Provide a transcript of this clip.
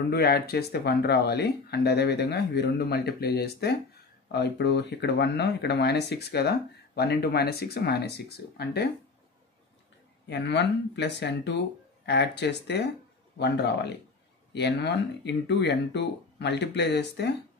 రెండు యాడ్ చేస్తే 1 రావాలి. అండ్ అదేవిధంగా ఇవి రెండు మల్టిప్లై చేస్తే ఇప్పుడు ఇక్కడ 1, ఇక్కడ -6 కదా, 1 into -6 -6, అంటే n1 plus n2 add చేస్తే 1 రావాలి. N1 into n2 multiply చేస్తే.